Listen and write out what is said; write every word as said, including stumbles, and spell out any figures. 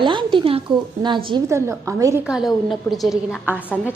అలాంటి నాకు నా జీవితంలో అమెరికాలో ఉన్నప్పుడు జరిగిన ఆ సంఘటన.